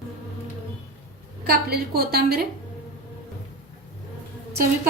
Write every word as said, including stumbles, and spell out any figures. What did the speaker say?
कापलेली कोथिंबीर, चवी.